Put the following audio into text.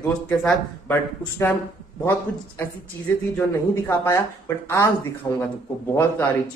दोस्त के साथ, बट उस टाइम बहुत कुछ ऐसी चीजें थी जो नहीं दिखा पाया, बट आज दिखाऊंगा तुमको बहुत सारी।